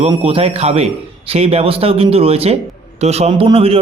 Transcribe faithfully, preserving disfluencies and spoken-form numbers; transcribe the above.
এবং কোথায় খাবে সেই ব্যবস্থাও কিন্তু রয়েছে। তো সম্পূর্ণ ভিডিও।